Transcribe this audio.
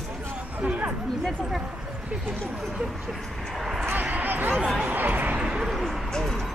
你在这边，去去去去去去。